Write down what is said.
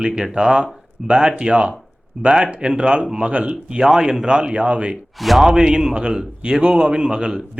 கேட்டா, பேட் யா. பேட் என்றால் மகள், யா என்றால் யாவே, யாவேயின் மகள், யெகோவாவின் மகள்.